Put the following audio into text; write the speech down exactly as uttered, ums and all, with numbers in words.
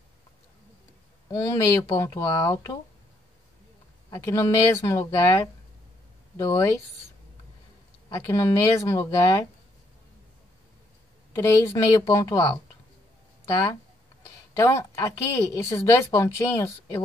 Um meio ponto alto, aqui no mesmo lugar, dois, aqui no mesmo lugar, três meio ponto alto, tá? Então, aqui, esses dois pontinhos, eu